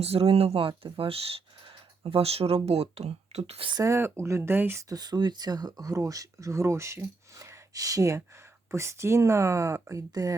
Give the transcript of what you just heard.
Зруйнувати вашу роботу. Тут все у людей стосується гроші. Ще постійно йде.